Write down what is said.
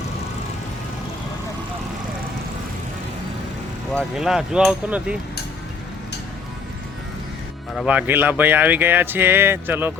વાઘેલા હજુ આવતો નથી. મારા વાઘેલા ભાઈ આવી ગયા છે. ચલો.